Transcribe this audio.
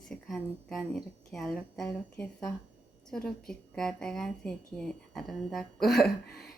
하니까 이렇게 알록달록해서 초록빛과 빨간색이 아름답고.